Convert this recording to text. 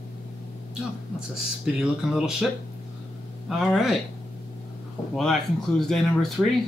Oh, that's a spitty looking little ship. All right. Well, that concludes day number 3.